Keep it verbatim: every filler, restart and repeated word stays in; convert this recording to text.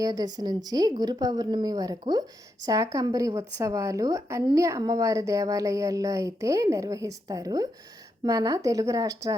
త్రయోదశి నుంచి గురు పౌర్ణమి వరకు శాకంబరి ఉత్సవాలు అన్ని అమ్మవారి దేవాలయాల్లో అయితే నిర్వహిస్తారు. మన తెలుగు రాష్ట్రాలు.